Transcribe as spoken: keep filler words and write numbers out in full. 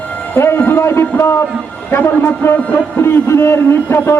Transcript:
এই জুলাই বিপ্লব কেবলমাত্র ছত্রিশ দিনের নির্যাতন।